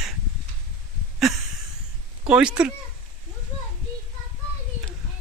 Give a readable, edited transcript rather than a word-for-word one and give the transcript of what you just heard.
Koştur. Baba bir kapalıyım.